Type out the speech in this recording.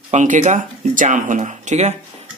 पंखे का जाम होना, ठीक है।